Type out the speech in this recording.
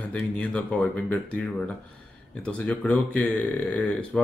Gente viniendo al Paraguay para invertir, ¿verdad? Entonces yo creo que va